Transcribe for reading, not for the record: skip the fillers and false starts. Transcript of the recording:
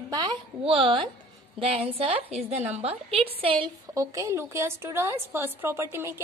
By 1, the answer is the number itself. Okay, look here students, first property में.